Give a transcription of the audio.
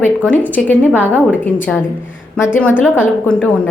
పెట్టుకొని చికెన్ని బాగా ఉడికించాలి. మధ్య మధ్యలో కలుపుకుంటూ ఉండాలి.